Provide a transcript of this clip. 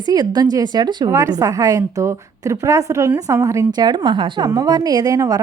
యుద్ధం చేశాడు శివుడు. వారి సహాయంతో త్రిపురాసురులను సంహరించాడు మహాశివుడు. అమ్మవారిని ఏదైనా వరం